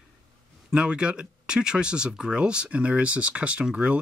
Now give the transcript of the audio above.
Now we got two choices of grills, and there is this custom grill.